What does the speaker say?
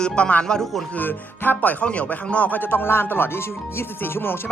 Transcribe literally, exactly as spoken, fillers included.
คือประมาณว่าทุกคนคือ ถ้าปล่อยข้าวเหนียวไปข้างนอกก็จะต้องล่ามตลอด ยี่สิบสี่ ชั่วโมงใช่